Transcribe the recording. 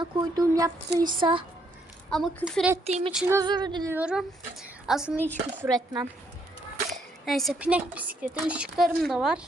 Koyduğum yaptıysa ama küfür ettiğim için özür diliyorum. Aslında hiç küfür etmem. Neyse, pinek bisikleti, ışıklarım da var.